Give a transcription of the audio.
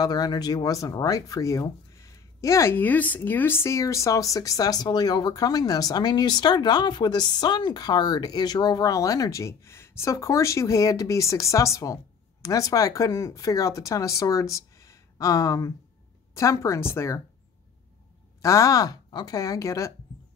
Other energy wasn't right for you. Yeah, you see yourself successfully overcoming this. I mean, you started off with a Sun card as your overall energy. So, of course, you had to be successful. That's why I couldn't figure out the Ten of Swords, Temperance there. Ah, okay, I get it.